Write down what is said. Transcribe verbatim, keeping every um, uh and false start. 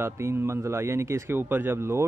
तीन मंजिला, यानी कि इसके ऊपर जब लोड।